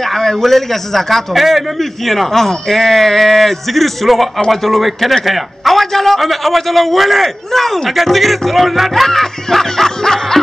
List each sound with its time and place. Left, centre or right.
0.0 s a man's voice: centre
1.3 s a man's voice: centre